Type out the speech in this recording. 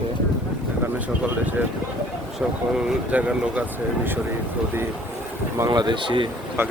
এখানে সকল দেশের সকল জায়গার লোক আছে, মিশরি, সৌদি, বাংলাদেশি।